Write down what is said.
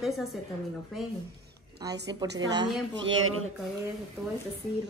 Es acetaminofén. Ay, sí, por si le da También por fiebre. Dolor de cabeza, todo eso sirve.